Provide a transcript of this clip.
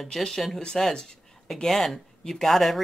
Magician who says, again, you've got